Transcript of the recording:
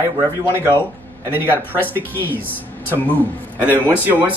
Wherever you want to go, and then you got to press the keys to move. And then once you